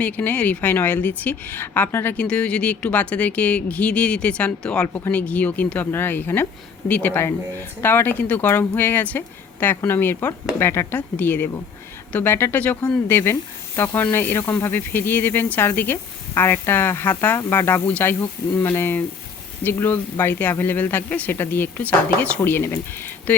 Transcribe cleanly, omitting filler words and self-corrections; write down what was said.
এখানে refine oil দিচ্ছি। আপনারা কিন্তু যদি একটু বাচ্চাদেরকে ঘি দিয়ে দিতে চান তো অল্পখানি ঘিও কিন্তু আপনারা এখানে দিতে পারেন। তাওয়াটা কিন্তু গরম হয়ে গেছে। তো এখন আমি এরপর ব্যাটারটা দিয়ে দেব। তো ব্যাটারটা যখন দেবেন তখন এরকমভাবে ফেলিয়ে দেবেন চারদিকে, আর একটা হাতা বা ডাবু যাই হোক, মানে যেগুলো বাড়িতে অ্যাভেলেবেল থাকবে সেটা দিয়ে একটু চারদিকে ছড়িয়ে নেবেন। তো।